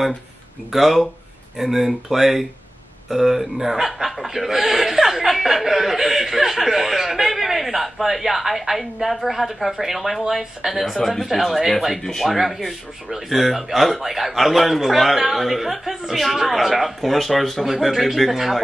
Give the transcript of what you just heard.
Go, and then play now. Okay, that's maybe, maybe not. But yeah, I never had to prep for anal my whole life. And then since I moved to LA, like the water out here is really fucked up, y'all. Like I learned a lot. Now, and it kind of pisses me off. Like, porn stars and stuff like that. They big on like.